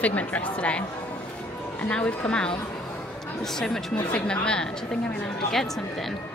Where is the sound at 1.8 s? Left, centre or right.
Centre.